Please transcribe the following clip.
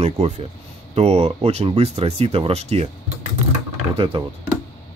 Кофе, то очень быстро сито в рожке. Вот это вот.